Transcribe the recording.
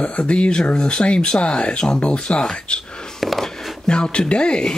These are the same size on both sides. Now today,